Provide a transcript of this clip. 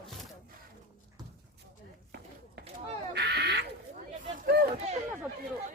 조금만 더 뒤로.